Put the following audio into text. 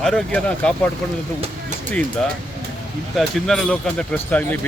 ಆರೋಗ್ಯನ ಕಾಪಾಡ್ಕೊಳ್ಳೋದ್ರ ದೃಷ್ಟಿಯಿಂದ ಇಂಥ ಚಿನ್ನದ ಲೋಕ ಅಂತ ಟ್ರಸ್ಟ್ ಆಗಲಿ.